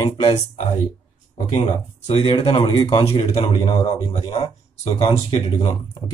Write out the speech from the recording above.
Plus i. ஓகேங்களா? So இதை எடுத்தால் நம்மளுக்கு கான்ஜுகேட் எடுத்தால் நம்மளுக்கு என்ன வரும் அப்படின்னு பார்த்தீங்கன்னா, ஸோ கான்ஜுகேட் எடுக்கணும். ஓகே.